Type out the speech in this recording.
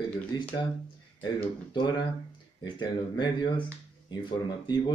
Periodista, es locutora, está en los medios informativos.